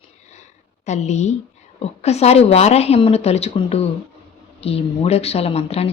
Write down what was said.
తల్లి, ఒక్కసారి వారాహి అమ్మను తలుచుకుంటూ ఈ మూడక్షరాల మంత్రాన్ని.